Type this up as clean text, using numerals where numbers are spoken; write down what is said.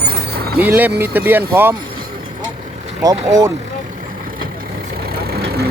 มีเล่มมีทะเบียนพร้อม พร้อมโอน